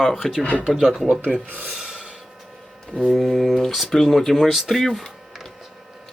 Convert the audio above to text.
Хотів би подякувати спільноті майстрів.